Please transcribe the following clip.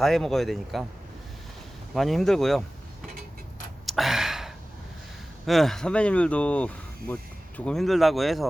해 먹어야 되니까 많이 힘들고요. 예, 선배님들도 뭐 조금 힘들다고 해서.